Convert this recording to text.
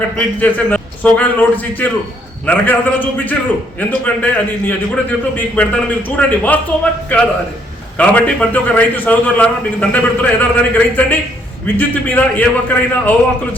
Tweet చేస్తే show cause notice ఇచ్చారు, నరకయాతన చూపించారు. ఎందుకంటే అది కూడా దీంట్లో మీకు పెడతాను, మీరు చూడండి, వాస్తవమా కాదా అది. కాబట్టి ప్రతి ఒక్క రైతు సోదరులారా మీకు దండ పెడుతున్నా, యథార్థాన్ని గ్రహించండి. విద్యుత్ మీద ఏ ఒక్కరైనా అవాక్కులు.